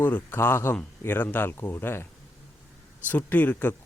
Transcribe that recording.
ஒரு காகம் இறந்தால் கூட சுற்றி இருக்க.